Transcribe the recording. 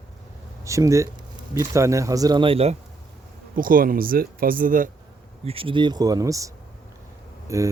Şimdi bir tane hazır anayla bu kovanımızı, fazla da güçlü değil kovanımız.